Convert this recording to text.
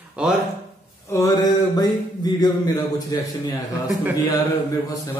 और भाई वीडियो में मेरा कुछ रिएक्शन नहीं आया खास, क्योंकि यार मेरे को हंसने।